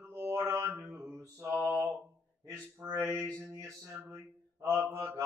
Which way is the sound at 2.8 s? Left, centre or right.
Right.